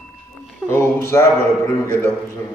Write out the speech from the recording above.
O usavilo prime che dopo.